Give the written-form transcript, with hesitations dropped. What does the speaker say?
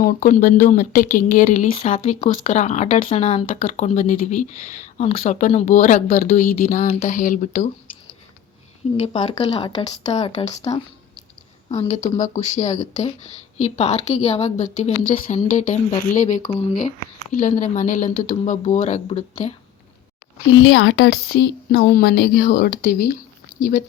ನೋಡ್ಕೊಂಡು ಬಂದು ಮತ್ತೆ ಕೆಂಗೇರಿಲಿ ಸಾತ್ವಿಕ್ಕೋಸ್ಕರ ಆಟಾಡ್ಸೋಣ ಅಂತ ಕರ್ಕೊಂಡು ಬಂದಿದ್ದೀವಿ. ಅವ್ನಿಗೆ ಸ್ವಲ್ಪನೂ ಬೋರ್ ಆಗಬಾರ್ದು ಈ ದಿನ ಅಂತ ಹೇಳಿಬಿಟ್ಟು ಹಿಂಗೆ ಪಾರ್ಕಲ್ಲಿ ಆಟಾಡಿಸ್ತಾ ಆಟಾಡಿಸ್ತಾ ಅವನಿಗೆ ತುಂಬ ಖುಷಿ ಆಗುತ್ತೆ. ಈ ಪಾರ್ಕಿಗೆ ಯಾವಾಗ ಬರ್ತೀವಿ ಅಂದರೆ ಸಂಡೇ ಟೈಮ್ ಬರಲೇಬೇಕು ಅವನಿಗೆ, ಇಲ್ಲಾಂದರೆ ಮನೇಲಂತೂ ತುಂಬ ಬೋರ್ ಆಗಿಬಿಡುತ್ತೆ. ಇಲ್ಲಿ ಆಟಾಡಿಸಿ ನಾವು ಮನೆಗೆ ಹೊರಡ್ತೀವಿ ಇವತ್ತು.